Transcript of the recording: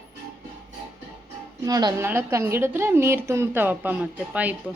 ನೋಡಲ್ಲ, ನಳಕ್ಕೆ ಹಂಗೆ ಹಿಡಿದ್ರೆ ನೀರು ತುಂಬ್ತಾವಪ್ಪ ಮತ್ತೆ ಪೈಪು.